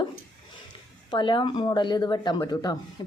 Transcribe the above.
പല മോഡലിൽ ഇത് വെട്ടാൻ പറ്റും കേട്ടോ.